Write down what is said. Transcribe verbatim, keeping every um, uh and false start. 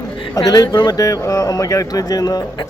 അതിൽ ഇപ്പോഴും മറ്റേ ആ, അമ്മ ക്യാരക്ടർ ചെയ്യുന്ന.